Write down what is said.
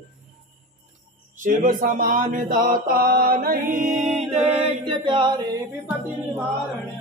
शिव समान दाता नहीं, देख के प्यारे विपत्ति निवारण।